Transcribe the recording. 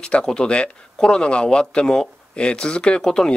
きたことで、コロナが終わっても続けることに。